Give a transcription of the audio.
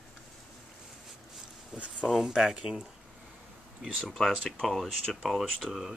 With foam backing, use some plastic polish to polish the